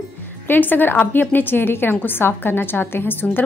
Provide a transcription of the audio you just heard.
friends, अगर आप भी अपने चेहरे के रंग को साफ करना चाहते हैं, सुंदर